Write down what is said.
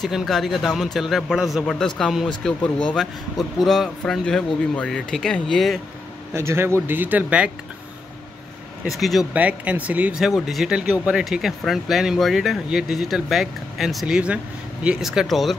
चिकनकारी का दामन चल रहा है, बड़ा ज़बरदस्त काम हुआ इसके ऊपर हुआ हुआ है और पूरा फ्रंट जो है वो भी एम्ब्रॉयडरी है, ठीक है। ये जो है वो डिजिटल बैक, इसकी जो back and sleeves है वो डिजिटल के ऊपर है, ठीक है। Front plane embroidered है, ये digital back and sleeves हैं। ये इसका ट्राउज़र।